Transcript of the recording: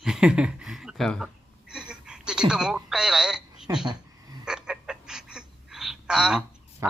ครับ จะกินแตะหมูไก่ไหล เนาะคร